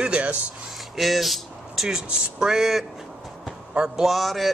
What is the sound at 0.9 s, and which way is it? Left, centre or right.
Speech, centre.